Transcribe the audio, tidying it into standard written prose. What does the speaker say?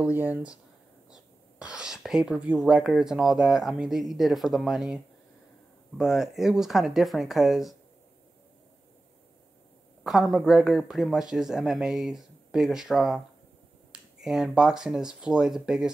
Millions, pay-per-view records and all that. I mean, he did it for the money. But it was kind of different because Conor McGregor pretty much is MMA's biggest draw, and boxing is Floyd's biggest.